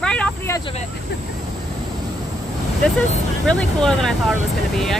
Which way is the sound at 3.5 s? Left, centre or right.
Centre.